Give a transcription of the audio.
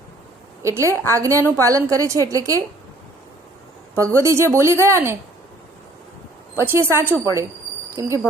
એટલે આજ્ઞાનું પાલન કરે છે, એટલે કે ભગવતી જે બોલી ગયા ને પછી એ સાચું પડે, કેમ કે.